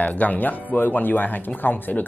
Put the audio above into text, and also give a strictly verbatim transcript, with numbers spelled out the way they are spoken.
Gần nhất với One u i hai chấm không sẽ được.